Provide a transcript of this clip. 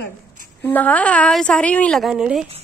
ना, सारे यूं ही लगाने रे।